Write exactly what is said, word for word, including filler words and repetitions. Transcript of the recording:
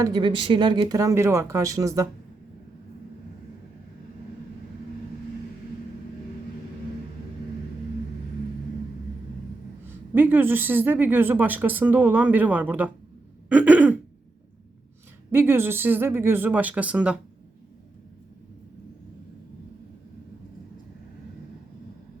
Gibi bir şeyler getiren biri var karşınızda. Bir gözü sizde, bir gözü başkasında olan biri var burada. Bir gözü sizde, bir gözü başkasında.